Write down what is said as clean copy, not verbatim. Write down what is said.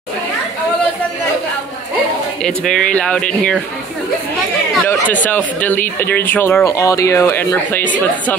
It's very loud in here. Note to self, delete original audio and replace with some.